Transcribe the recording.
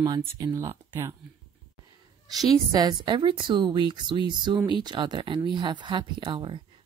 Months in lockdown. She says, every 2 weeks we Zoom each other and we have happy hour.